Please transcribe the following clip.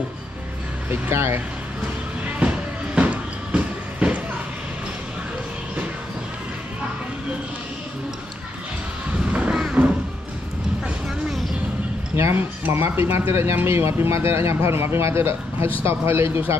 តិចកែញ៉ាំមួយម៉ាត់ពីរម៉ាត់ទៀតញ៉ាំមីមួយម៉ាត់ពីរម៉ាត់ទៀតញ៉ាំផិនមួយម៉ាត់ពីរម៉ាត់ទៀតហើយ stop ហើយលេងទូរស័ព្ទ។